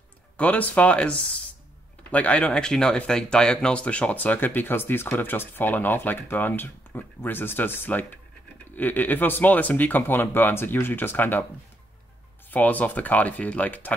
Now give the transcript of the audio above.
Got as far as, like, I don't actually know if they diagnosed the short circuit, because these could have just fallen off, like burned resistors. Like, if a small SMD component burns, it usually just kind of falls off the card if you like